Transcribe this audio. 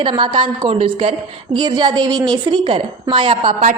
Ramakant Konduskar, गिरजादेवी नेसरीकर, मायाप्पा.